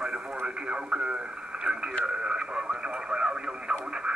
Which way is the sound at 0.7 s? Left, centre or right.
Right.